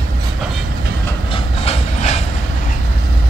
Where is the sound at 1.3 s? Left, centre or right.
Left.